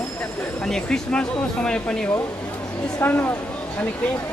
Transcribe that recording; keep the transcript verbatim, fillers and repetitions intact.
अनि क्रिसमसको समय पनि हो, त्यसकारण हामी केही।